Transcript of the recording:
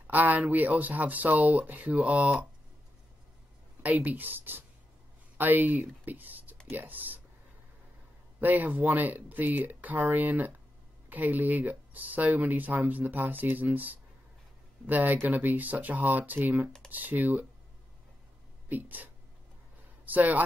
And we also have Seoul, who are a beast. A beast, yes. They have won it, the Korean KLeague, so many times in the past seasons. They're going to be such a hard team to beat. So I